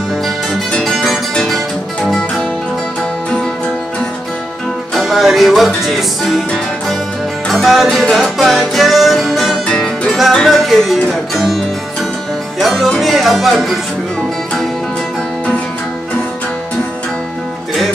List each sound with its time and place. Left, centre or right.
0.7 s music: centre
4.9 s music: centre
9.7 s music: centre
10.4 s music: centre
13.0 s speech: centre